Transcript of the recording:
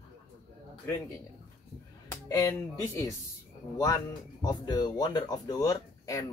Grand Canyon. And this is one of the wonder of the world and